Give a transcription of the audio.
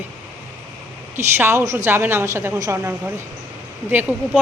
কি সাহস, ও যাবে না আমার সাথে এখন স্বর্ণার ঘরে। দেখুক।